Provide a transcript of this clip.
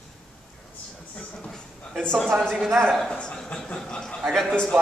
And sometimes even that happens. I got this.